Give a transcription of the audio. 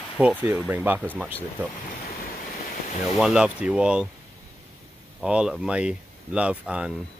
Hopefully it will bring back as much as it took. You know, one love to you all. All of my love and